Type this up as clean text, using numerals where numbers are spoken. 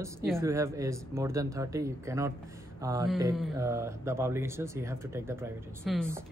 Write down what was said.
If you have age more than 30, you cannot take the public insurance. You have to take the private insurance.